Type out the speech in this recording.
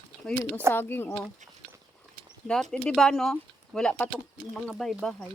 Ayun, oh, saging oh. Dati, di ba no? Wala pa tong mga bahay-bahay.